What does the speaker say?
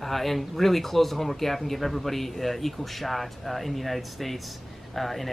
And really close the homework gap and give everybody equal shot in the United States in